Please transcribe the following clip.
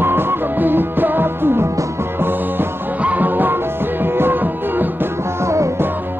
Wanna meet your food. I wanna see you through tonight.